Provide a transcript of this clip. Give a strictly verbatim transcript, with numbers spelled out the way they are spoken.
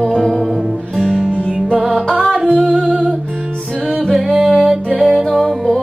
今あるすべての。